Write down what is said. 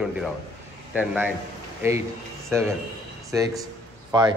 20 round. 10, 9, 8, 7, 6, 5.